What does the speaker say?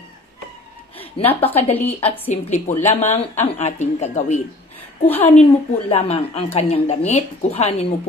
Napakadali at simple po lamang ang ating gagawin. Kuhanin mo po lamang ang kanyang damit, kuhanin mo po